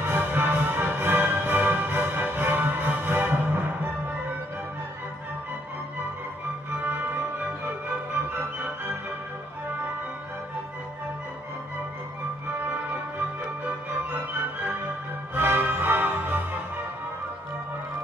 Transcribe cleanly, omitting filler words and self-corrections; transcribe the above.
(no speech)